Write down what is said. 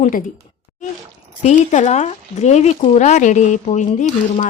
ఉంటుంది. పీతల గ్రేవీ కూర రెడీ అయిపోయింది. మీరు మా